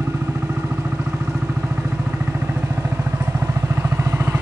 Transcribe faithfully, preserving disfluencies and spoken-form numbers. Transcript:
(no speech)